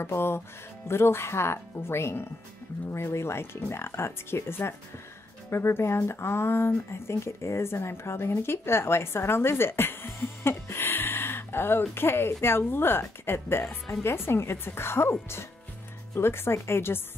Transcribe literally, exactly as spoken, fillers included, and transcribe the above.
Little hat ring. I'm really liking that. That's cute. Is that rubber band on? I think it is, and I'm probably gonna keep it that way so I don't lose it. Okay, now look at this. I'm guessing it's a coat. It looks like a just